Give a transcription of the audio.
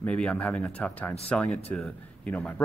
Maybe I'm having a tough time selling it to, my